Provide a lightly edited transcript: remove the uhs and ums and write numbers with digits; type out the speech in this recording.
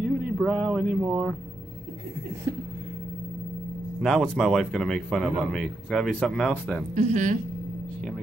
Unibrow anymore. Now what's my wife gonna make fun of on me? It's gotta be something else then. Mm-hmm. She can't make